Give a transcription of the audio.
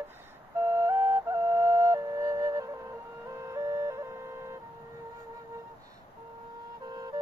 (no speech)